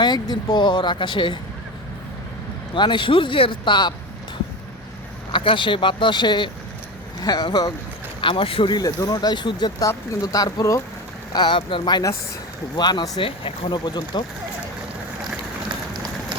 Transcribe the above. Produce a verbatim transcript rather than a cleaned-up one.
অনেকদিন পর আকাশে মানে সূর্যের তাপ, আকাশে বাতাসে এবং আমার শরীরে দোনোটাই সূর্যের তাপ, কিন্তু তারপরও আপনার মাইনাস ওয়ান আছে এখনও পর্যন্ত।